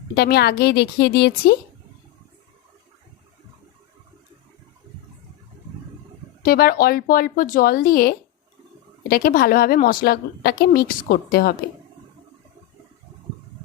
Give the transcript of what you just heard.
এটা আমি আগেই দেখিয়ে দিয়েছি। তো এবার অল্প অল্প জল দিয়ে এটাকে ভালোভাবে মশলাটাকে মিক্স করতে হবে।